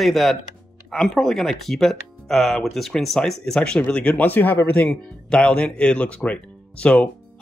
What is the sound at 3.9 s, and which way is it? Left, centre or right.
Speech, left.